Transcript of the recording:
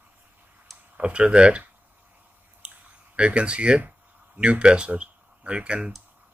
After that, you can see a new password. Now you can